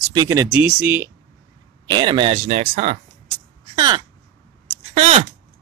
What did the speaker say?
Speaking of DC and Imaginext, huh? Huh. Huh.